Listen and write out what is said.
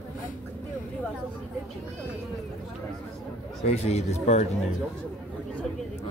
Basically, there's birds in there.